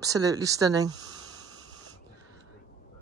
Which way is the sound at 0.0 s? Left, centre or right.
Centre.